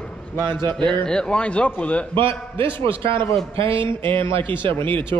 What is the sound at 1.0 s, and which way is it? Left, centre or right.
Speech, centre.